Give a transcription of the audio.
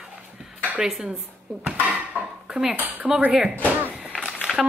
Grayson's, come here, come over here. Come.